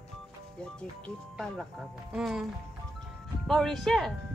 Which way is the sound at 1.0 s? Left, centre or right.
Centre.